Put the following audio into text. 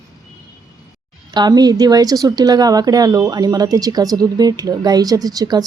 आम्ही दिवाळीच्या सुट्टीला गावाकडे आलो आणि मला ते चिकाचं दूध भेटलं. गाईच्या ते चिकाचं.